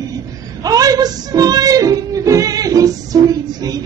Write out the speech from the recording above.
I was smiling very sweetly.